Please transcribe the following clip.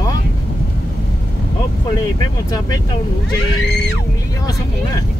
Hopefully peb mus txog peb tau nuv ntses li ib ob xuab moos na.